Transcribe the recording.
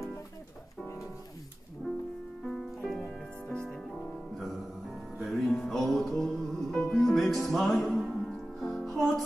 あれは別としてね。 The very thought of you makes my heart.